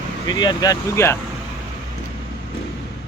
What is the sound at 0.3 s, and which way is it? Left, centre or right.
Speech, centre.